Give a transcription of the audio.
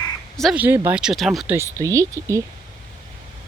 Завжди бачу, там хтось стоїть і.